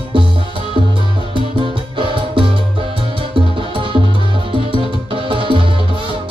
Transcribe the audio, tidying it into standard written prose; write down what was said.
(no speech)